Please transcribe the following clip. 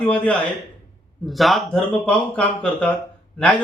आहेत, जात धर्म पाहून काम करतात, न्याय.